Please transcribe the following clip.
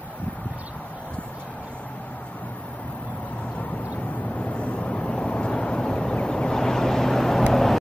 (no speech)